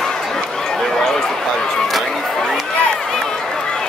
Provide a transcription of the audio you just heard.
They were always the Pirates from 93.